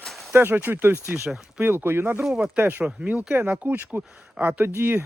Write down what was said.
Те, що чуть товстіше, пилкою на дрова, те, що мілке, на кучку, а тоді.